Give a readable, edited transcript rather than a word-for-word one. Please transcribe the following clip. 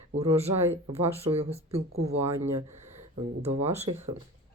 Урожай вашого спілкування, до ваших.